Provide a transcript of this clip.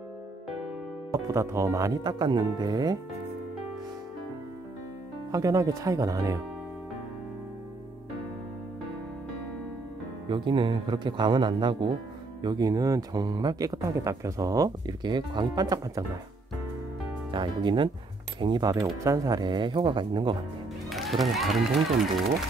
보다 더 많이 닦았는데 확연하게 차이가 나네요. 여기는 그렇게 광은 안 나고 여기는 정말 깨끗하게 닦여서 이렇게 광이 반짝반짝 나요. 자, 여기는 괭이밥의 옥산살에 효과가 있는 것 같아요. 그러면 다른 동전도.